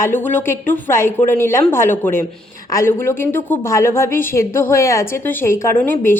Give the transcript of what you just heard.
আলুগুলোকে একটু ফ্রাই করে নিলাম ভালো করে। আলুগুলো কিন্তু খুব ভালোভাবেই সেদ্ধ হয়ে আছে, তো সেই কারণে বেশি।